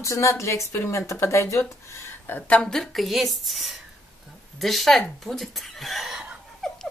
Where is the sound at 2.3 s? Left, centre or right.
Centre.